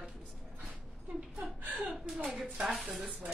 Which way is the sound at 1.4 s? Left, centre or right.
Right.